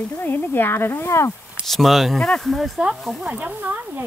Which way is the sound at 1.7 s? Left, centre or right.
Centre.